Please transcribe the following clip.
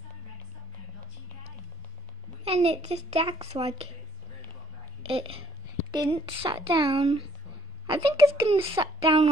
And it just acts like it didn't shut down. I think it's going to shut down.